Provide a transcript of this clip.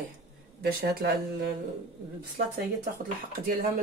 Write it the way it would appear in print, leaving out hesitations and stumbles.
باش هاد البصله حتى هي تاخذ الحق ديالها.